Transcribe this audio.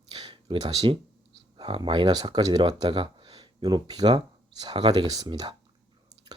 여기 다시 마이너스 4까지 내려왔다가 요 높이가 4가 되겠습니다.